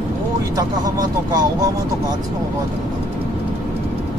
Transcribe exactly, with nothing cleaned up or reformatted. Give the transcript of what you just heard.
大井高浜とか小浜とかあっちの方どうやったかな。